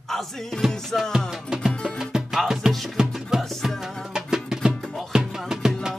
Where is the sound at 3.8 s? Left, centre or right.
Centre.